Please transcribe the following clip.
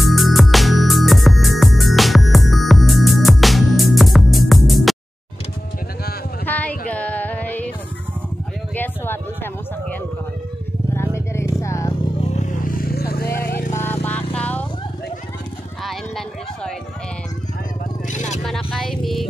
Hi guys! Guess what? Unsa mong sakyan ron? Marami dire sa somewhere in Macau, Inland Resort, and manakay mi.